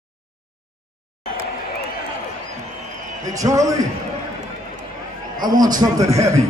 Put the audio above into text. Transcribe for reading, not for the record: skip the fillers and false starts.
Hey, Charlie, I want something heavy.